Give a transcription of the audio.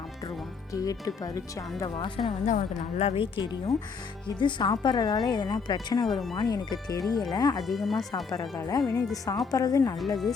சாப்பிட்ருவான். கேட்டு பறித்து அந்த வாசனை வந்து அவனுக்கு நல்லாவே தெரியும். இது சாப்பிட்றதால எதனா பிரச்சனை வருமான்னு எனக்கு தெரியலை. அதிகமாக சாப்பிட்றதால வேணால் இது சாப்பிட்றது நல்லது.